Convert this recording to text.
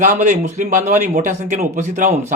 ईदगाहमध्ये मुस्लिम बांधवांनी मोठ्या संख्येने उपस्थित राहून.